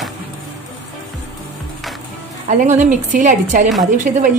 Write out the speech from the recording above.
അല്ലെങ്കിൽ ഒന്ന് മിക്സിയിൽ അടിച്ചാലും മതി. പക്ഷെ ഇത് വലിയ